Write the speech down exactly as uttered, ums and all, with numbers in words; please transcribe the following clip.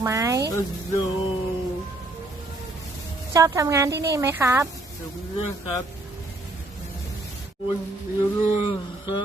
ไหม ดู ชอบทำงานที่นี่ไหมครับ นะครับ คุณอยู่ครับ.